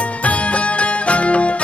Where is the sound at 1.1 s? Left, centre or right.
Left.